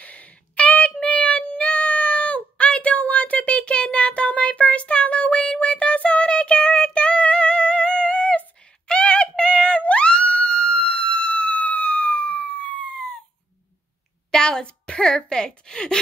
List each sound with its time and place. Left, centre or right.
0.0 s child singing: left
9.4 s music: left
14.3 s a woman's voice: centre